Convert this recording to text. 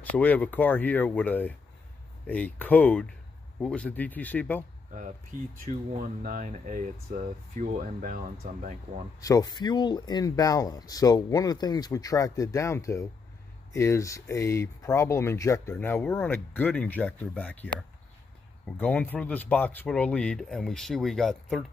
So we have a car here with a code. What was the DTC, Bill? P219A. It's a fuel imbalance on bank one. So fuel imbalance. So one of the things we tracked it down to is a problem injector. Now we're on a good injector back here. We're going through this box with our lead and we see we got